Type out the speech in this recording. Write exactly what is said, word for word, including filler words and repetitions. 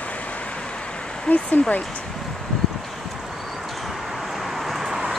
Nice and bright.